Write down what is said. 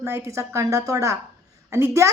नाही, तिचा कंडा तोडा आणि द्या.